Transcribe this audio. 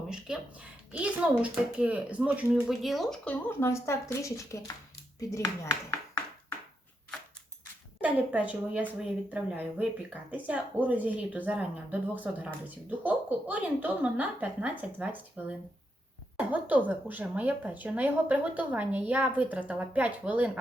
Домішки. І знову ж таки, змоченою в воді ложкою можна ось так трішечки підрівняти. Далі печиво я своє відправляю випікатися у розігріту зарані до 200 градусів духовку орієнтовно на 15-20 хвилин. Готове уже моє печиво. На його приготування я витратила 5 хвилин.